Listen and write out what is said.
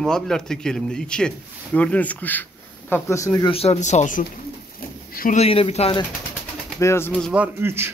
Abiler tek elimle. 2. Gördüğünüz kuş taklasını gösterdi sağ olsun. Şurada yine bir tane beyazımız var. 3.